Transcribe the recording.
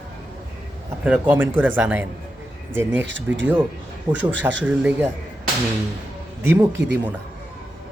আপনারা কমেন্ট করে জানায়েন যে নেক্সট ভিডিও শ্বশুর শাশুড়ির লেগা আমি দিমু কি দিমু না।